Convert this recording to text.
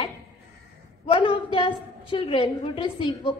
One of their children would receive.